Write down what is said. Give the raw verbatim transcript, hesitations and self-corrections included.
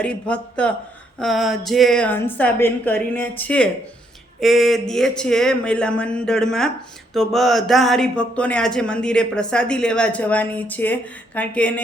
હરિભક્ત જે હંસાબેન કરીને છે એ દે છે મહિલા મંડળમાં. તો બધા હરિભક્તોને આજે મંદિરે પ્રસાદી લેવા જવાની છે, કારણ કે એને.